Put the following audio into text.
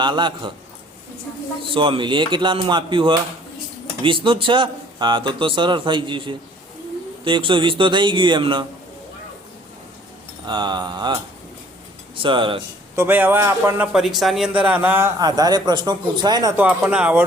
લાખ 100 મિલી. એ કેટલાનું માપ્યું હ? 20નું જ છે. હા, તો સરળ થઈ ગયું છે. તો 120 તો થઈ ગયું એમને. હા, સરસ. તો ભાઈ, હવે આપણને પરીક્ષાની અંદર આના આધારે પ્રશ્નો પૂછાય ને તો આપણને આવડ.